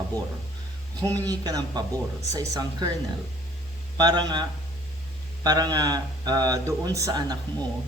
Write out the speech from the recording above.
Pabor. Humingi ka ng pabor sa isang colonel para nga doon sa anak mo.